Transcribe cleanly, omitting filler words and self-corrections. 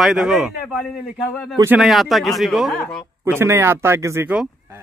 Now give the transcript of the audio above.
भाई देखो, नेपाली में लिखा हुआ है, कुछ नहीं आता किसी को, कुछ नहीं आता किसी को।